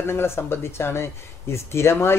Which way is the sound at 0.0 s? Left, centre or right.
Left.